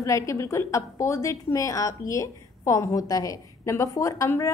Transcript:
Light के बिल्कुल opposite में आप ये फॉर्म होता है। नंबर 4,